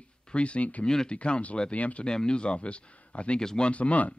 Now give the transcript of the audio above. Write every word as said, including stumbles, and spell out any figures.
Precinct Community Council at the Amsterdam News Office. I think it's once a month.